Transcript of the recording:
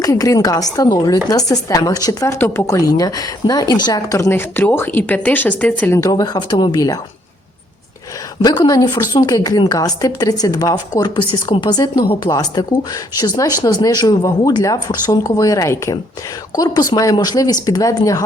GreenGas встановлюють на системах четвертого покоління на інжекторних 3- і 5-6-циліндрових автомобілях. Виконані форсунки GreenGas тип 32 в корпусі з композитного пластику, що значно знижує вагу для форсункової рейки. Корпус має можливість підведення.